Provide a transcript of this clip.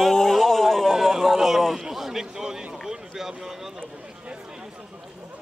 Nicht nur diese Bund, wir haben noch einen anderen Bund.